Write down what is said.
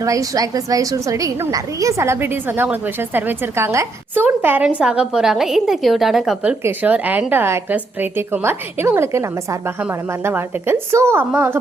Actress வைஷுன்னு சொல்லிட்டு இன்னும் நிறைய செலிபிரிட்டிஸ் வந்து அவங்களுக்கு விஷஸ் தெரிவிச்சிருக்காங்க. சூன் பேரண்ட்ஸ் ஆக போறாங்க இந்த கியூட்டான couple Kishore and actress Preethi Kumar. இவங்களுக்கு நம்ம சார்பாக மனமார்ந்த வாழ்த்துக்கள். ஸோ அம்மா ஆக